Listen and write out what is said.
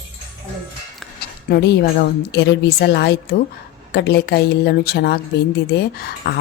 ನೋಡಿ, ಇವಾಗ ಒಂದು 2 ವಿಸಲ್ ಆಯಿತು. ಕಡಲೆಕಾಯಿ ಎಲ್ಲನೂ ಚೆನ್ನಾಗಿ ಬೆಂದಿದೆ.